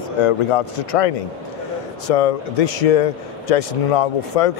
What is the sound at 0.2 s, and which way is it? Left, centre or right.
Speech, left.